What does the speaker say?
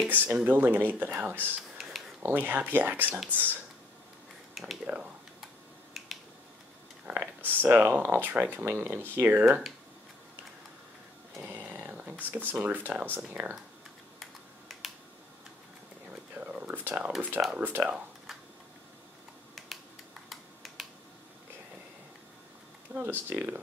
In building an 8-bit house. Only happy accidents. There we go. Alright, so I'll try coming in here. And let's get some roof tiles in here. Here we go. Roof tile, roof tile, roof tile. Okay. I'll just do